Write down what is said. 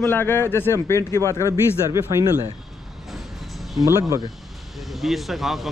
मिला के जैसे हम पेंट की बात करें 20,000 रुपये फाइनल है लगभग। 20 से हाँ।